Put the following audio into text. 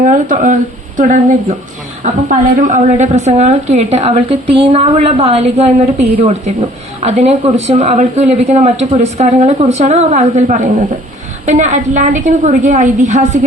തുടർന്നിരുന്നു. അപ്പം പലരും അവളുടെ പ്രസംഗങ്ങൾ കേട്ട് അവൾക്ക് തീനാവുള്ള ബാലിക എന്നൊരു പേര് കൊടുത്തിരുന്നു. അതിനെക്കുറിച്ചും അവൾക്ക് ലഭിക്കുന്ന മറ്റു പുരസ്കാരങ്ങളെ കുറിച്ചാണ് ആ ഭാഗത്തിൽ പറയുന്നത്. പിന്നെ അറ്റ്ലാന്റിക്കിന് കുറുകെ ഐതിഹാസിക